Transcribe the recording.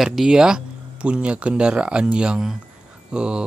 Dia punya kendaraan yang